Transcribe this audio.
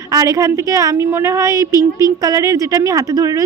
আর এখান থেকে আমি মনে হয় এই পিঙ্ক পিঙ্ক কালারের যেটা আমি হাতে ধরে রয়েছি।